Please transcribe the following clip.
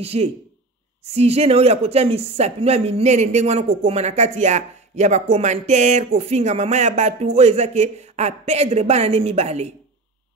Sujet na oyo ya kotia misapi no ya minene ndenge wana, kokoma na kati ya bacommentaire, kofinga mama ya bato oyo eza ke aperdre bana ne mibale.